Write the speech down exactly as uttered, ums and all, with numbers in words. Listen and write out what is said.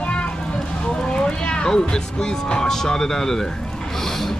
Oh, it squeezed. Oh, I shot it out of there.